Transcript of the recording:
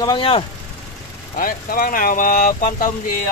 Các bác nhá. Đấy, các bác nào mà quan tâm thì.